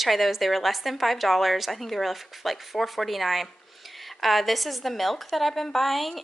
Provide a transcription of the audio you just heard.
Try those. They were less than $5. I think they were like $4.49. This is the milk that I've been buying.